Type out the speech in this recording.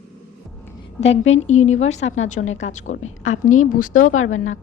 দেখবেন ইউনিভার্স আপনার জন্য কাজ করবে। আপনি বুঝতেও পারবেন না।